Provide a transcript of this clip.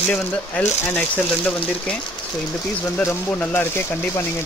இதுலேயே வந்து L and XL ரெண்டும் வந்திருக்கேன். ஸோ இந்த பீஸ் வந்து ரொம்ப நல்லா இருக்கே. கண்டிப்பாக நீங்கள்.